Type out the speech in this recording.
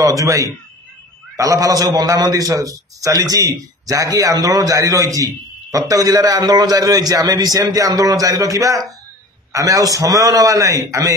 ଅଜୁ ଭାଇ ପାଲ ଫାଲ ସବୁ ବନ୍ଧାବନ୍ଧି ଚାଲିଛି, ଯାହାକି ଆନ୍ଦୋଳନ ଜାରି ରହିଛି। ପ୍ରତ୍ୟେକ ଜିଲ୍ଲାରେ ଆନ୍ଦୋଳନ ଜାରି ରହିଛି। ଆମେ ବି ସେମିତି ଆନ୍ଦୋଳନ ଜାରି ରଖିବା। ଆମେ ଆଉ ସମୟ ନେବା ନାହିଁ। ଆମେ।